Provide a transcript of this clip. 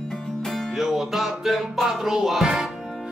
E odată în 4 ani.